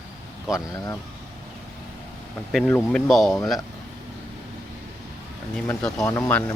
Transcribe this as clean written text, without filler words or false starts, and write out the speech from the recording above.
ก่อนนะครับ มันเป็นหลุมเป็นบ่อมาแล้ว อันนี้มันสะท้อนน้ำมัน